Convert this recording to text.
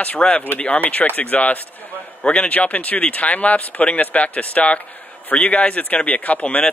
Last rev with the Armytrix exhaust. We're gonna jump into the time lapse, putting this back to stock. For you guys, it's gonna be a couple minutes.